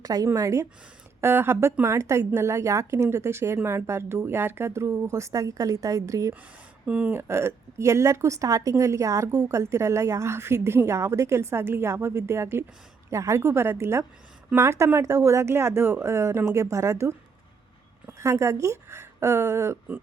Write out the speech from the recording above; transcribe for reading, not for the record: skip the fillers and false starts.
Try ಮಾಡಿ. ಹಬ್ಬಕ್ಕೆ ಮಾಡ್ತಾ ಇದ್ನಲ್ಲ, ಯಾಕೆ ನಿಮ್ಮ ಜೊತೆ ಶೇರ್ ಮಾಡಬಾರ್ದು? ಯಾರಿಗಾದ್ರೂ ಹೊಸದಾಗಿ ಕಲಿತಾ ಇದ್ರಿ, ಎಲ್ಲರಿಗೂ ಸ್ಟಾರ್ಟಿಂಗಲ್ಲಿ ಯಾರಿಗೂ ಕಲ್ತಿರಲ್ಲ. ಯಾವ ವಿದ್ಯೆ, ಯಾವುದೇ ಕೆಲಸ ಆಗಲಿ, ಯಾವ ವಿದ್ಯೆ ಆಗಲಿ ಯಾರಿಗೂ ಬರೋದಿಲ್ಲ. ಮಾಡ್ತಾ ಮಾಡ್ತಾ ಹೋದಾಗಲೇ ಅದು ನಮಗೆ ಬರೋದು. ಹಾಗಾಗಿ.